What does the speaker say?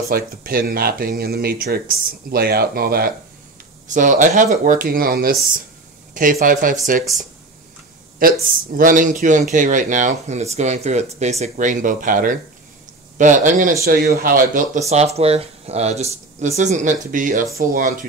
Like the pin mapping and the matrix layout and all that. So I have it working on this K556. It's running QMK right now, and it's going through its basic rainbow pattern. But I'm going to show you how I built the software. This isn't meant to be a full-on